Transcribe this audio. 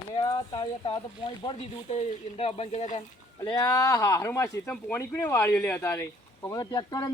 અલ્યા, તારે તો પોણી ભરી દીધું તે ઈંડા બંધ કર્યા હતા. અલે આ હારુમાં શીતમ પોણી કોને વાળ્યું લે તારે? તો મને ટ્રેક્ટર.